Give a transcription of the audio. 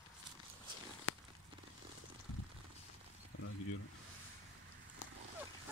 Gidiyorum.